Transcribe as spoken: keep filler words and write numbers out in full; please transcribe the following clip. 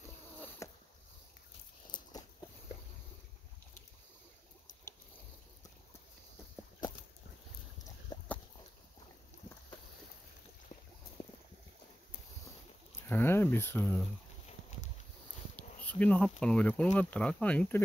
えー、ビス。杉の葉っぱの上で転がったらあかん言うてる。